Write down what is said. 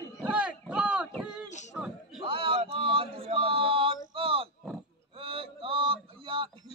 1, 2, 3, 4.